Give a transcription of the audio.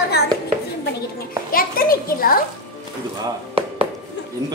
வந்து மிக்சிங் பண்ணிக்கிட்டு இருக்கேன். எத்தனை கிலோ? இதுவா?